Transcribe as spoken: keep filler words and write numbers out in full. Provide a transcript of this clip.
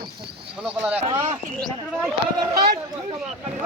ষোলো কলার।